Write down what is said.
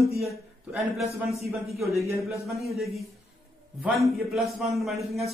होती है, तो n plus 1 C1 की क्या हो जाएगी, n plus 1 ही हो जाएगी। 1 ये प्लस 1 माइनस 1।